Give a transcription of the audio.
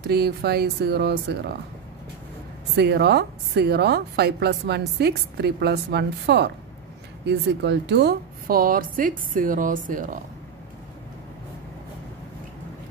3 5 0 0 0 0 5 plus 1 6 3 plus 1 4 is equal to 4600.